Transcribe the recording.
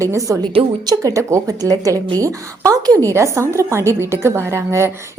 அப்படின்னு சொல்லிட்டு உச்சக்கட்ட கோபத்துல கிளம்பி பாக்கியம் நேரா சவுந்தரபாண்டி வீட்டுக்கு வராங்க.